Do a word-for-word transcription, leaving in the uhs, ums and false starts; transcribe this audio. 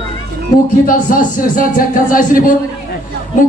Mugi tansah sirsa jagat saesunipun.